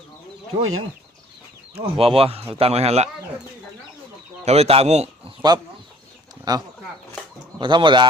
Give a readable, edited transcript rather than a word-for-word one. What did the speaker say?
ช่วยหยัง บ่ตั้งไว้หันละ ถ้าไปตากมุ้งปั๊บ เอา บ่ธรรมดา